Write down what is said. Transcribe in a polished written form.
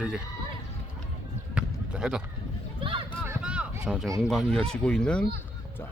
이게 자, 헤더. 자, 이제 공간 이어지고 있는. 자,